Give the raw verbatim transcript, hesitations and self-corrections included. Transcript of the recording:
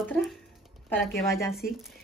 Otra para que vaya así.